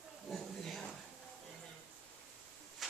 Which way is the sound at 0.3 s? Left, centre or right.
Centre.